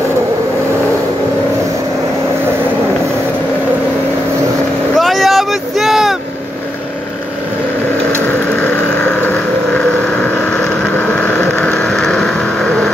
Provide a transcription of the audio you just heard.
روح يا أبو السيم.